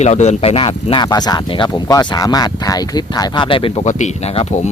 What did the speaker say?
เราเดินไปหน้าปราสาทเนี่ยครับผมก็สามารถถ่ายคลิปถ่ายภาพได้เป็นปกตินะครับผม